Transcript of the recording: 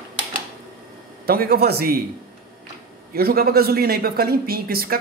Então o que que eu fazia? Eu jogava gasolina aí pra ficar limpinho, porque se ficar